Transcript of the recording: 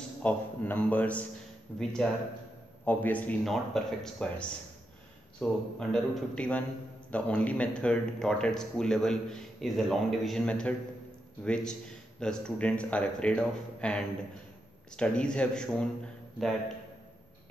Of numbers which are obviously not perfect squares. So under root 51, the only method taught at school level is the long division method, which the students are afraid of, and studies have shown that